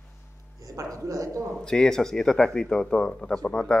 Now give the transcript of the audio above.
¿Y hay partitura de esto? Sí, eso sí, esto está escrito todo, nota por nota.